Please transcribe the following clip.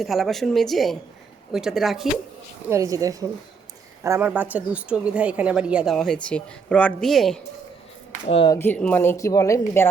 থালা বাসন মেজে ওইটাতে রাখি। আর এই যে দেখেন, আর আমার বাচ্চা দুষ্ট বিধায় এখানে আবার ইয়া দেওয়া হয়েছে, রড দিয়ে মানে কি বলে বেড়া।